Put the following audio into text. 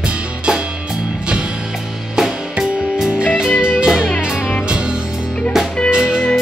(no speech)